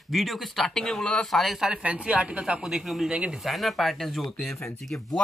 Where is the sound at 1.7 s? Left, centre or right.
Centre.